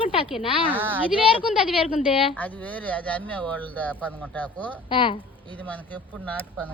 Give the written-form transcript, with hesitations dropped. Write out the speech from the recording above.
టాకేనా? ఇది వేరుకుంది, అది వేరుకుంది. అది వేరే, అది అమ్మే వాళ్ళ పనుకుంటాకు. ఇది మనకి ఎప్పుడు నాటు.